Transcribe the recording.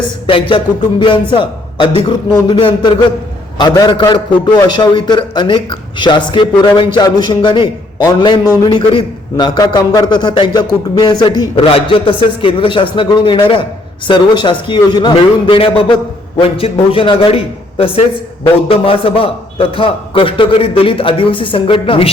त्यांच्या कुटुंबियांचा अधिकृत नोंदणी अंतर्गत आधार कार्ड, फोटो अशा व इतर अनेक शासकीय पुराव्यांच्या अनुषंगाने ऑनलाईन नोंदणी करीत नाका कामगार तथा त्यांच्या कुटुंबियांसाठी राज्य तसेच केंद्र शासनाकडून येणाऱ्या सर्व शासकीय योजना मिळवून देण्याबाबत वंचित बहुजन आघाडी तसेच बौद्ध महासभा तथा कष्टकरी दलित आदिवासी संघटना.